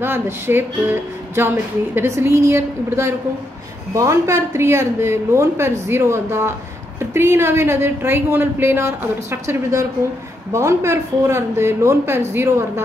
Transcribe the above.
அந்த shape, geometry, that is linear, இப்படி தான் இருக்கும். பாண்ட் பேர் 3ஆக இருந்து லோன் பேர் 0 வந்தால் த்ரீனாவே என்னது? ட்ரைகோனல் பிளேனார், அதோட ஸ்ட்ரக்சர் இப்படி தான் இருக்கும். பாண்ட் பேர் 4ஆக இருந்து லோன் பேர் 0 இருந்தால்.